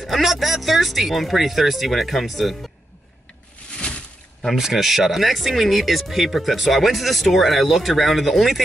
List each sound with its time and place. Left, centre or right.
0.0 s speech: centre
3.8 s a sound: left
4.5 s speech: centre